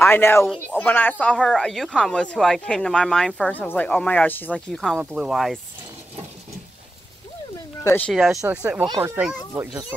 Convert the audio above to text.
I know. When I saw her, Yukon was who I came to my mind first. I was like, oh my gosh, she's like Yukon with blue eyes. But she does. She looks, well, of course, they look just